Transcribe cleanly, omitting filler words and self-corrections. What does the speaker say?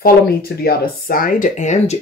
Follow me to the other side and